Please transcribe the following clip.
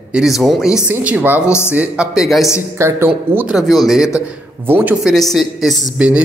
Eles vão incentivar você a pegar esse cartão ultravioleta, vão te oferecer esses benefícios.